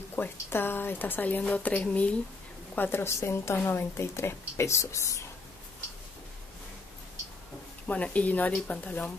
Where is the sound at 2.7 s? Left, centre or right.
Left.